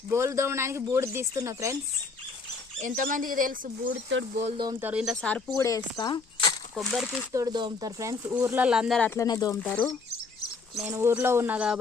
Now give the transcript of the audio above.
బోలు దోమడానికి బూడిద తీస్తున్నా ఫ్రెండ్స్. ఎంతమందికి తెలుసు బూడిదతోటి బోలు దోముతారు? ఇంట్లో సరుపు కూడా వేస్తా, కొబ్బరి పీసుతోటి దోముతారు ఫ్రెండ్స్. ఊర్లలో అందరు అట్లనే దోముతారు. నేను ఊర్లో ఉన్నా కాబట్టి.